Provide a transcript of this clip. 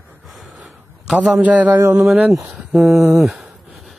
Кадамжай району менен.